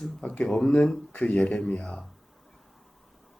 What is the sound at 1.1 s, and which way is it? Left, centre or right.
Speech, left.